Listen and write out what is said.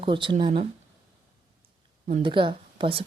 కూర్చున్నాను. ముందుగా పసుపు.